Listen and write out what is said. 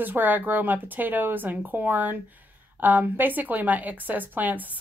This is where I grow my potatoes and corn. Basically my excess plants.